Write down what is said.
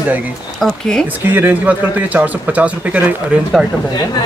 जाएगी। ओके। इसकी ये रेंज की बात करूँ तो ये 450 रुपये का रेंज का आइटम रहेगा।